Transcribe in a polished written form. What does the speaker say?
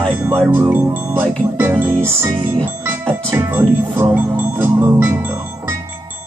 In my room, I can barely see activity from the moon.